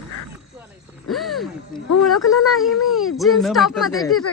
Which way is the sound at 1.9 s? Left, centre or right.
Left.